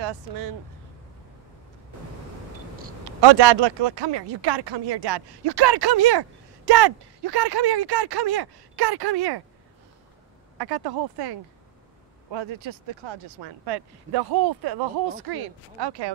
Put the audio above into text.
Adjustment. Oh, Dad, look, look, come here. You got to come here, Dad. You got to come here. Dad, you got to come here. You got to come here. You got to come here. I got the whole thing. Well, the cloud just went, but the whole screen. Okay.